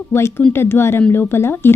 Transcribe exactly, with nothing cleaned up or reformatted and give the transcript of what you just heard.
వైకుంఠ ద్వారం లోపల.